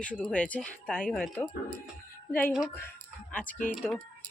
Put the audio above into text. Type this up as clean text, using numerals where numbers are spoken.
শুরু হয়েছে, তাই হয়তো। যাই হোক, আজকেই তো।